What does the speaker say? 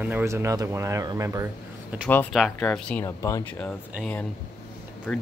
And there was another one I don't remember. The 12th Doctor I've seen a bunch of, and for